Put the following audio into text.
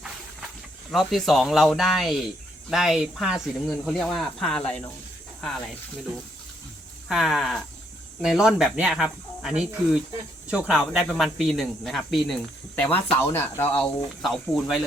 รอบที่สองเราได้ผ้าสีน้ำเงินเขาเรียกว่าผ้าอะไรน้องผ้าอะไรไม่รู้ ผ้า ไนล่อนแบบเนี้ยครับ อันนี้คือชั่วคราวได้ประมาณปีหนึ่งนะครับ ปีหนึ่งแต่ว่าเสาเนี่ยเราเอาเสาปูนไว้เลย